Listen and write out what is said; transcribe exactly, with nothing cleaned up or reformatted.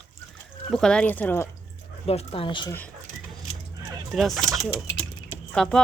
Bu kadar yeter o dört tane şey. Biraz şu kapağı.